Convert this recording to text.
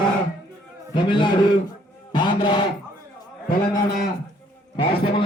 Tamil Nadu, Andhra, Telangana రాష్ట్రముల.